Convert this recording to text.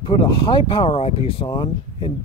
Put a high power eyepiece on and